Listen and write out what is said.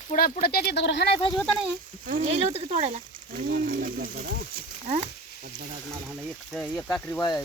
पुढं पुढं त्या तिथं हाणाय पाहिजे होता नाही, यायला होतं की तोडायला. हा? एक एक काकरी.